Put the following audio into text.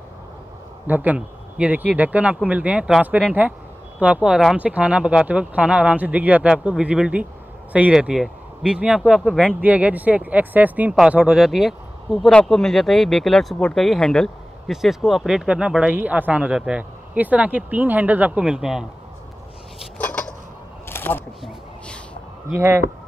ढक्कन, ये देखिए ढक्कन आपको मिलते हैं, ट्रांसपेरेंट है, तो आपको आराम से खाना पकाते वक्त खाना आराम से दिख जाता है, आपको विजिबिलिटी सही रहती है। बीच में आपको वेंट दिया गया है जिससे access steam pass out हो जाती है। ऊपर आपको मिल जाता है ये बेकेलाइट सपोर्ट का ये हैंडल, जिससे इसको ऑपरेट करना बड़ा ही आसान हो जाता है। इस तरह के 3 हैंडल्स आपको मिलते हैं, आप सकते हैं। ये है।